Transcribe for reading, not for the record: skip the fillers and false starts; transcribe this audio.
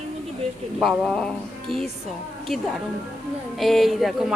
বাবা কি সব, কি দারুণ। এই দেখো।